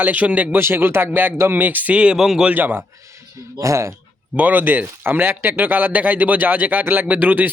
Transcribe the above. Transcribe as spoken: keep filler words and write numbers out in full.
Collection দেখবো সেগুলো থাকবে একদম মিক্সি এবং গোল জামা। হ্যাঁ, বড়দের। আমরা একটা একটা কালার দেখাই দেবো, যা যে কালারটা লাগবে দ্রুত।